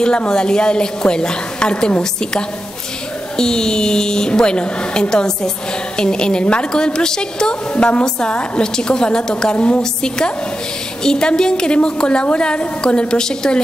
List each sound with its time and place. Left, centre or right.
0.0 s a woman's voice: centre